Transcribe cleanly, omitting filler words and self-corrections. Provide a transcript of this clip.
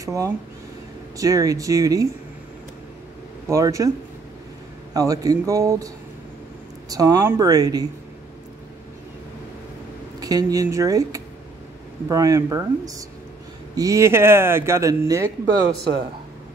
Long, Jerry Jeudy, Largent, Alec Ingold, Tom Brady, Kenyan Drake, Brian Burns. Yeah, got a Nick Bosa.